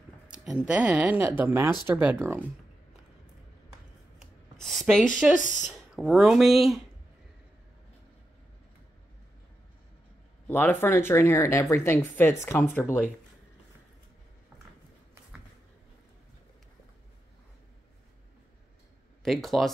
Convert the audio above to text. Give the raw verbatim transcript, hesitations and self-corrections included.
And then the master bedroom. Spacious, roomy, a lot of furniture in here, and everything fits comfortably. Big closet.